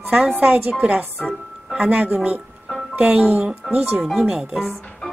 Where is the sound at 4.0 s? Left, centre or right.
Centre.